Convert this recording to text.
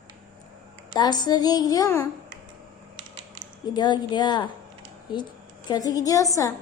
Dersler iyi gidiyor mu? Gidiyor gidiyor. Hiç kötü gidiyorsa.